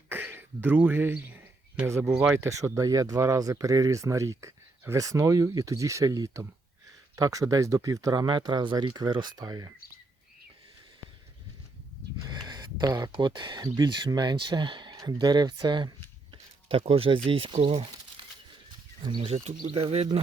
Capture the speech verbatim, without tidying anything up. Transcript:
Другий. Не забувайте, що дає два рази приріст на рік. Весною і тоді ще літом. Так що десь до півтора метра за рік виростає. Так, от більш-менше деревце, також азійського. А може, тут буде видно.